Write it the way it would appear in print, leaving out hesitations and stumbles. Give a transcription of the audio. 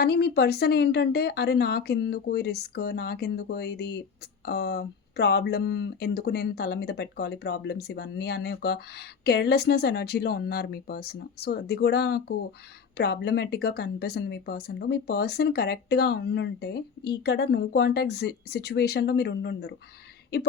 కానీ మీ పర్సన్ ఏంటంటే, అరే! నాకెందుకు ఈ రిస్క్, నాకెందుకు ఇది ప్రాబ్లమ్, ఎందుకు నేను తల మీద పెట్టుకోవాలి ప్రాబ్లమ్స్ ఇవన్నీ అనే ఒక కేర్లెస్నెస్ ఎనర్జీలో ఉన్నారు మీ పర్సన్. సో, అది కూడా నాకు ప్రాబ్లమాటిక్గా కనిపిస్తుంది మీ పర్సన్లో. మీ పర్సన్ కరెక్ట్గా ఉండుంటే ఇక్కడ నో కాంటాక్ట్ సిట్యుయేషన్లో మీరు ఉండుండరు. ఈ